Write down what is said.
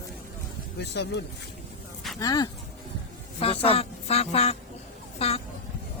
Besalun. ฝาก ฝาก ฝาก ฝาก ฝาก